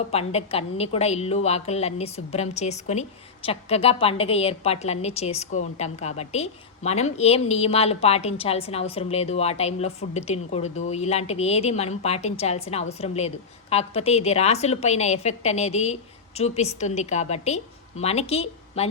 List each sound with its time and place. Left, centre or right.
0.1 s a woman's voice: centre